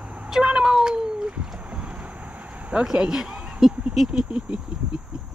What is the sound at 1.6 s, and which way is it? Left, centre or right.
Boat, right.